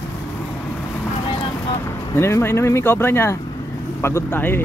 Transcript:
Okay lang po. Inumin mo yung cobra niya. Pagod tayo eh.